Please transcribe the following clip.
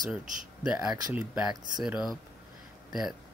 Research that actually backs it up, that